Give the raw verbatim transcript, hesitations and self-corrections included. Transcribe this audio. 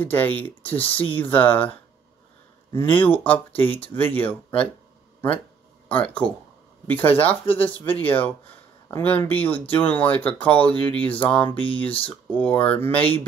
Today to see the new update video, right? Right? Alright, cool. Because after this video, I'm gonna be doing like a Call of Duty Zombies or maybe